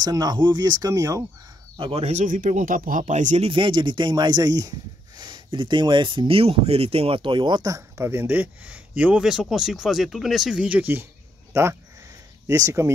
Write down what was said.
Passando na rua eu vi esse caminhão. Agora resolvi perguntar pro rapaz e ele vende, ele tem mais aí. Ele tem um F1000, ele tem uma Toyota para vender. E eu vou ver se eu consigo fazer tudo nesse vídeo aqui, tá? Esse caminhão.